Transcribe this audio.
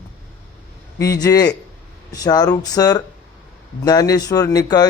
PJ Shahrukh sir, Dnyaneshwar Nikal.